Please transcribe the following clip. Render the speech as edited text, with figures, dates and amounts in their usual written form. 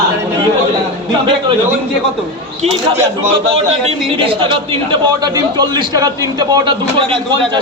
ডিম দিয়ে কত? কি খাবে? দুটো পরোটা ডিম 30 টাকা, তিনটে পরোটা ডিম 40 টাকা, তিনটে পরোটা, দুটো ডিম 50।